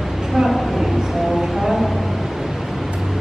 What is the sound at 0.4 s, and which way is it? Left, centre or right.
Speech, centre.